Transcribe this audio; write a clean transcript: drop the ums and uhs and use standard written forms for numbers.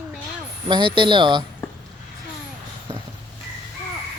แล้ว ไม่ให้เต้นเลยเหรอ ใช่